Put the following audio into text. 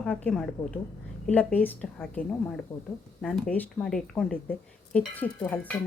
ಹಾಕಿ ಮಾಡ್ಬೋದು, ಇಲ್ಲ ಪೇಸ್ಟ್ ಹಾಕಿನೂ ಮಾಡ್ಬೋದು. ನಾನು ಪೇಸ್ಟ್ ಮಾಡಿ ಇಟ್ಕೊಂಡಿದ್ದೆ, ಹೆಚ್ಚಿತ್ತು ಹಲಸಿನ.